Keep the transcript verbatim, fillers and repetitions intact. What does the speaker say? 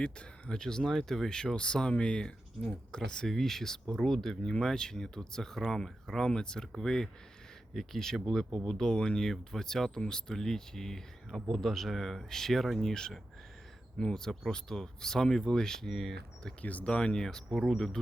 А чи знаєте ви, що самі, ну, красивіші споруди в Німеччині тут це храми, храми, церкви, які ще були побудовані в двадцятому столітті або навіть ще раніше. Ну, це просто самі величні такі здання, споруди.